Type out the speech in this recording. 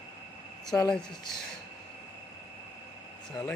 चालायचंच. चालायचं.